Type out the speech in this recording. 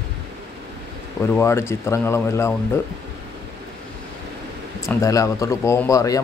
ഒരുപാട് ചിത്രങ്ങളും എല്ലാം ഉണ്ട്. എന്തായാലും അകത്തോട്ട് പോകുമ്പോൾ അറിയാൻ.